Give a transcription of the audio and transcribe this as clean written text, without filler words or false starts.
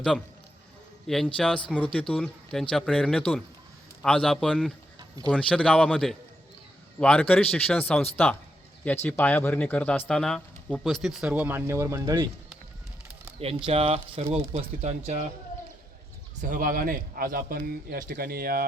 कदम यांच्या स्मृतीतून, त्यांच्या प्रेरणेतून आज आपण घोणशेत गावामध्ये वारकरी शिक्षण संस्था याची पायाभरणी करत असताना उपस्थित सर्व मान्यवर मंडळी यांच्या सर्व उपस्थितांच्या सहभागाने आज आपण या ठिकाणी या.